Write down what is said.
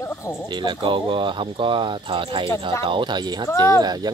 Vậy là cô không có thờ thầy, thờ tổ, thờ gì hết, chỉ là vấn.